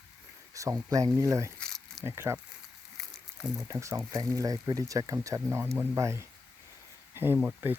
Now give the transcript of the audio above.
สองแปลงนี้เลย นะครับ ให้หมดทั้งสองแปลงนี้เลยเพื่อที่จะกำจัดหนอนม้วนใบ ให้หมดไป